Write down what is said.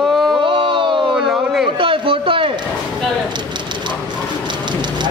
Lovely. Photo है, photo है।